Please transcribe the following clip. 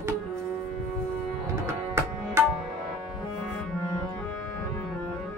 (no speech)